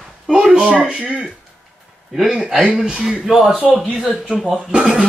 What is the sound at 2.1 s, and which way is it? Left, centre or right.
Speech, centre.